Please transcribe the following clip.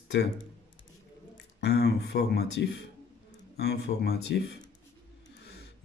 Informatif.